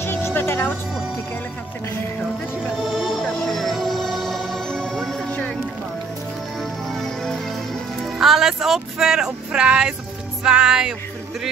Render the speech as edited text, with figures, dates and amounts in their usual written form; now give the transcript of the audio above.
Schickst mir dann auch das Foto, gell? Ich hab's nicht da. Das ist wunderschön. Wunderschön gemacht. Alles Opfer, Opfer 1, Opfer 2, Opfer 3.